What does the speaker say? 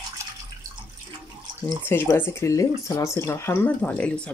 ما ننساش بقى ذكر الله والصلاة على سيدنا محمد وعلى اله وصحبه.